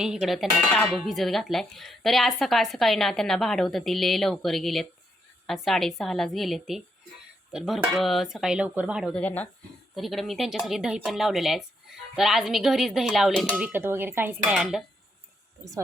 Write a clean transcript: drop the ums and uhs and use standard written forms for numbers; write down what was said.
इकडं त्यांना शाबू भिजत घातलाय. तरी आज सकाळ सकाळी ना त्यांना भाडं होतं, ते लय लवकर गेलेत. आज 6:30लाच गेले ते. तर भरपूर सकाळी लवकर भाडं होतं त्यांना. तर इकडं मी त्यांच्यासाठी दही पण लावलेलं आहे. तर आज मी घरीच दही लावले, तर विकत वगैरे काहीच नाही आणलं. तर.